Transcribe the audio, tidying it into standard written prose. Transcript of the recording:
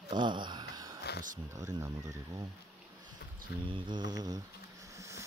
아, 그렇습니다. 어린 나무들이고 지금.